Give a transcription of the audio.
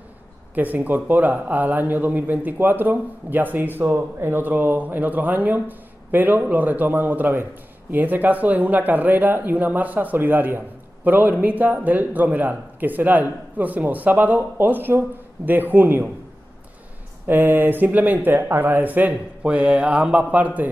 Que se incorpora al año 2024, ya se hizo en otros años, pero lo retoman otra vez. Y en este caso es una carrera y una marcha solidaria, Pro Ermita del Romeral, que será el próximo sábado 8 de junio. Simplemente agradecer, pues, a ambas partes.